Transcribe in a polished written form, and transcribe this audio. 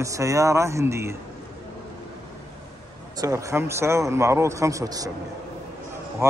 السيارة هندية، سعر 5 والمعروض 5,900.